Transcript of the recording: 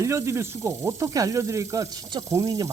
알려드릴 수가 어떻게 알려드릴까 진짜 고민이.